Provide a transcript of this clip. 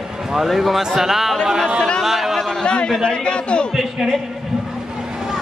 वालेकुम अस्सलाम व रहमतुल्लाहि व बरकातुहू। बेदारी का सबूत पेश करें।